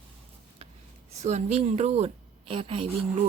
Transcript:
ส่วนวิ่งรูด แอดให้วิ่งรูด